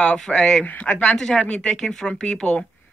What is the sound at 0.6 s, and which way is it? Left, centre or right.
Speech, left.